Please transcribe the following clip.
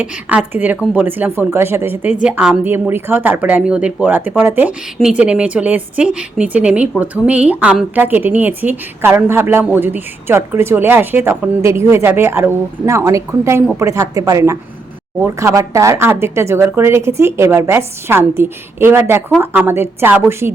আজকে যেরকম বলেছিলাম ফোন করার সাথে সাথে যে আম দিয়ে মুড়ি খাও, তারপরে আমি ওদের পড়াতে পড়াতে নিচে নেমে চলে এসেছি। নিচে নেমেই প্রথমেই আমটা কেটে নিয়েছি, কারণ ভাবলাম ও যদি চট করে চলে আসে তখন দেরি হয়ে যাবে, আর ও না অনেকক্ষণ টাইম ওপরে থাকতে পারে না। ওর খাবারটা আর অর্ধেকটা জোগাড় করে রেখেছি, এবার ব্যাস শান্তি। এবার দেখো আমাদের চা বসিয়ে।